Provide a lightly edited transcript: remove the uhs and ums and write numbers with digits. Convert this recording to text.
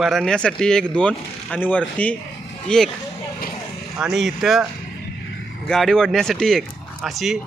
भरण्यासाठी एक, दोन आणि वरती एक आणि इथं गाडी ओढण्यासाठी एक, अशी.